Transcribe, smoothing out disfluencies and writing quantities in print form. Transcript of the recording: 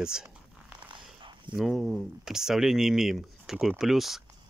Ну, представление имеем, какой плюс,